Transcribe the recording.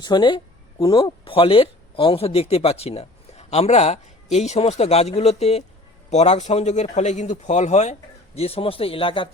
পিছনে কোনো ফলের অংশ দেখতে পাচ্ছি না। আমরা এই সমস্ত গাছগুলোতে পরাগ সংযোগের ফলে কিন্তু ফল হয়। যে সমস্ত এলাকাতে।